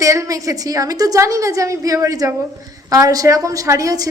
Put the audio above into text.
তেল মেখেছি। আমি তো জানি না যে আমি বিয়েবাড়ি যাব, আর সেরকম শাড়িও ছিল।